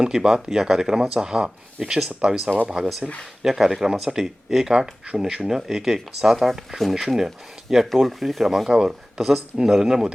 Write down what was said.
मन की बात या कार्यक्रमाचा हा 127वा भाग असेल. या कार्यक्रमासाठी 1800117800 या टोल फ्री क्रमांकावर तसंच नरेंद्र मोदी.